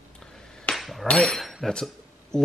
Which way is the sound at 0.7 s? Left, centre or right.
Centre.